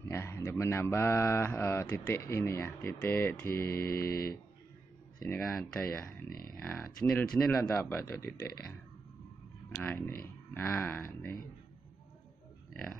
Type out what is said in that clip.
Ya, untuk menambah titik ini ya, titik di sini kan ada ya ini, nah, cenil-cenil atau apa itu titik ya. Nah ini ya.